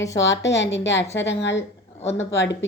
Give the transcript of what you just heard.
Short ഹാൻഡിന്റെ അക്ഷരങ്ങൾ ഒന്ന് പഠിപ്പി.